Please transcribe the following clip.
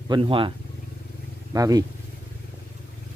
Vân Hòa, Ba Vì.